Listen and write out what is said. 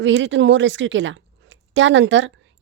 विहिरीतून मोर रेस्क्यू केला. त्यानंतर.